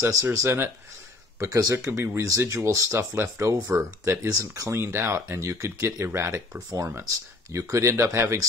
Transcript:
Processors in it, because there could be residual stuff left over that isn't cleaned out, and you could get erratic performance. You could end up having